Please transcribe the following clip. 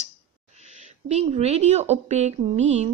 Being radio opaque means